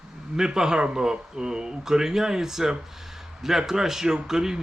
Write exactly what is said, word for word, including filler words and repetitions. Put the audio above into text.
Непогано е, укоріняється. Для кращого вкорінення.